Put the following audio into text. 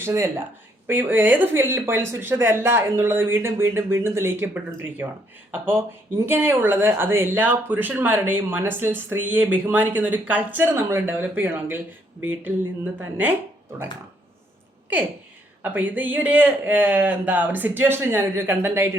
സുരക്ഷിതയല്ല. ഇപ്പോൾ ഈ ഏത് ഫീൽഡിൽ പോയാലും സുരക്ഷിതയല്ല എന്നുള്ളത് വീണ്ടും വീണ്ടും വീണ്ടും തെളിയിക്കപ്പെട്ടുകൊണ്ടിരിക്കുകയാണ്. അപ്പോൾ ഇങ്ങനെയുള്ളത് അത് എല്ലാ പുരുഷന്മാരുടെയും മനസ്സിൽ സ്ത്രീയെ ബഹുമാനിക്കുന്ന ഒരു കൾച്ചർ നമ്മൾ ഡെവലപ്പ് ചെയ്യണമെങ്കിൽ വീട്ടിൽ നിന്ന് തന്നെ തുടങ്ങണം. ഓക്കെ, അപ്പോൾ ഇത് ഈ ഒരു എന്താ ഒരു സിറ്റുവേഷൻ ഞാനൊരു കണ്ടന്റായിട്ട്.